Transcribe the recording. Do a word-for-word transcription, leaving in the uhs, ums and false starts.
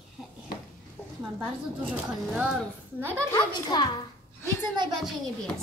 Mam bardzo dużo kolorów. Najbardziej Kaczka. Widzę, widzę najbardziej niebieski.